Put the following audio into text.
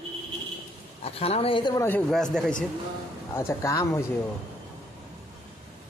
आ खाना उना यही तऽ बनाबै छै, गैस देखै छै। अच्छा काम होइ छै ओ।